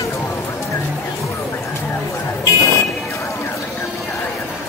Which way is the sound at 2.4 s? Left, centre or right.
Left.